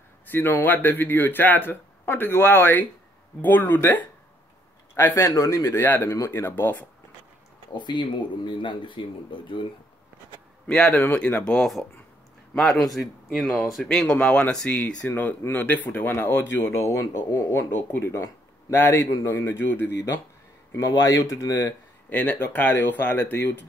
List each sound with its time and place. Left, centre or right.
0.3 s speech: left
7.7 s speech: left
10.7 s speech: centre
13.8 s speech: centre
15.0 s speech: left
20.9 s speech: left
22.1 s speech: left